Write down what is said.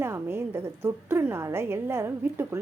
எல்லாமே இந்த தொற்றுனால எல்லாரும் வீட்டுக்குள்ளே.